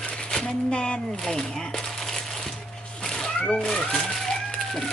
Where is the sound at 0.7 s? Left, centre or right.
Left.